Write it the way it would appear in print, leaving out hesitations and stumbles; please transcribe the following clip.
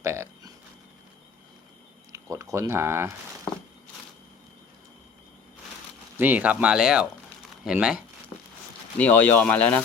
8 กดค้นหา นี่ครับมาแล้ว เห็นไหม นี่อย.มาแล้วนะ